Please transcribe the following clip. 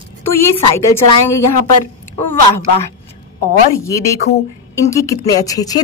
तो ये साइकिल चलाएंगे यहाँ पर, वाह वाह। और ये देखो इनके कितने अच्छे अच्छे।